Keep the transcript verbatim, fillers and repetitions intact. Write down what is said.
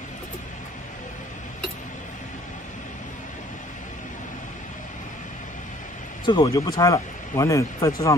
这个我就不拆了，晚点在这上。